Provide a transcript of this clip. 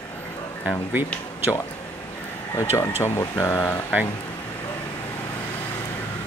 Hàng VIP chọn. Tôi chọn cho một anh.